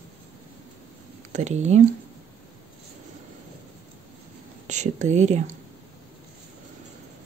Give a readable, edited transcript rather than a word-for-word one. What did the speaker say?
3, 4.